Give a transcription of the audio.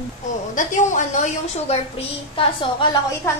Oo, dati yung ano, yung sugar free. Kaso, kala ko 800.